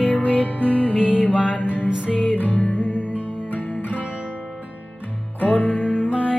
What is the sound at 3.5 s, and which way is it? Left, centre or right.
Music, left.